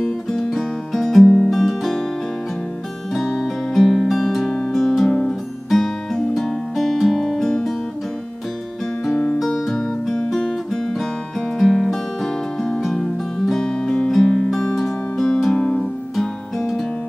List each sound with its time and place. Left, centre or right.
0.0 s music: centre
3.2 s music: centre
9.1 s music: centre
9.5 s music: centre